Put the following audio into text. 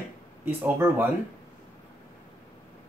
Is over 1.